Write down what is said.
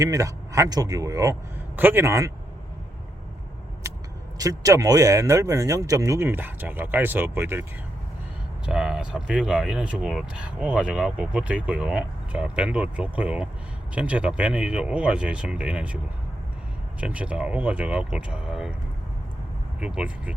입니다. 한 촉이고요. 크기는 7.5에 넓이는 0.6입니다. 자, 가까이서 보여드릴게요. 자, 사피가 이런 식으로 딱 오가져 갖고 붙어 있고요. 자, 밴도 좋고요. 전체 다 밴이 이제 오가져 있습니다. 이런 식으로 전체 다 오가져 갖고 잘 보십시오.